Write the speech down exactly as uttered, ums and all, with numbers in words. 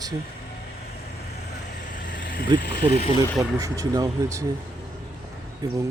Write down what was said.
বৃক্ষরোপণের কর্মসূচি নেওয়া হয়েছে এবং।